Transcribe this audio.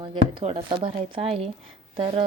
वगैरे थोडासा भरायचा आहे. तर.